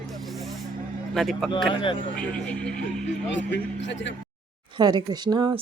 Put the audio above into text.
నది పక్కన. హరే కృష్ణ.